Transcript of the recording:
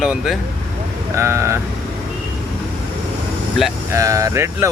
வந்து ரெட்டில்.